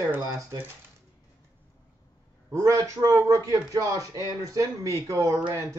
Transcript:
Elastic. Retro rookie of Josh Anderson, Mikko Rantanen.